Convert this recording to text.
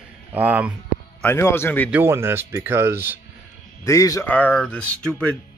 I knew I was going to be doing this because these are the stupid